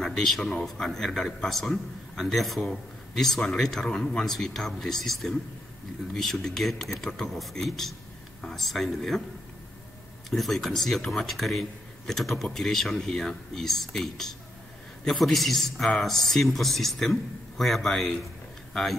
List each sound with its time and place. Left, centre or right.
0.0 s a sound: centre
0.4 s a man's voice: centre
10.3 s a man's voice: centre